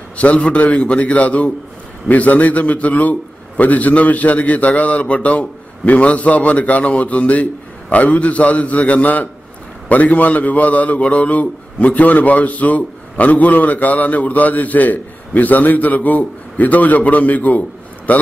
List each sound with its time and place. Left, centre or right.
0.2 s a man's voice: left